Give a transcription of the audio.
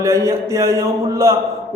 ইয়াতিয়া ইয়াউমুল্লাহ।